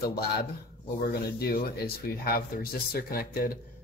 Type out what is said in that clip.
The lab, what we're going to do is we have the resistor connected.